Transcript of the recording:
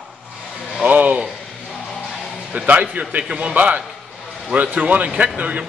Oh, the Dive here taking one back. We're at 2-1 and kick now. You're